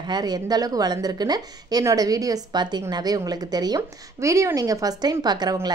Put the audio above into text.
Hair எந்த அளவுக்கு வளர்ந்துருக்குன்னு என்னோடய வீடியோஸ் பார்த்தீங்கன்னாவே உங்களுக்கு தெரியும். வீடியோ நீங்கள் ஃபஸ்ட் டைம் பார்க்குறவங்களா